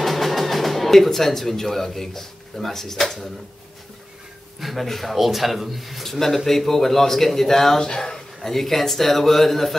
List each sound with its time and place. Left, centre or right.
0.0 s speech: centre
4.6 s a man's voice: centre
5.1 s speech: centre
6.0 s a man's voice: centre